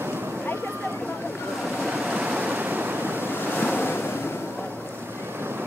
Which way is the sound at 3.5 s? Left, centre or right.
Left.